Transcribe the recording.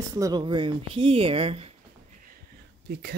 This little room here, because